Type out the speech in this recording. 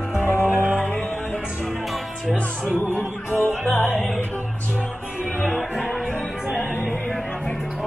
จะสู้ต่อไป ฉัน ใจ